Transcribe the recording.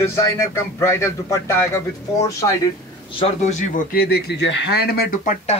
Designer कम bridal दुपट्टा आएगा with 4 sided zardozi work. ये देख लीजिए, हैंड में दुपट्टा।